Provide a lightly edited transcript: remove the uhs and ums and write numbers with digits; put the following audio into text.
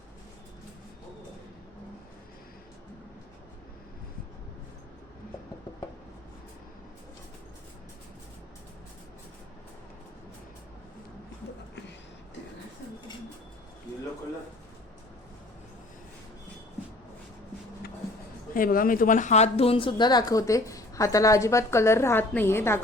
Yellow colour. हे बघा, मी तुम्हाला हात धुवून सुद्धा दाखवते, हाताला अजिबात कलर राहत नाहीये.